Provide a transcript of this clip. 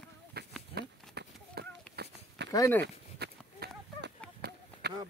काय नाही. हा.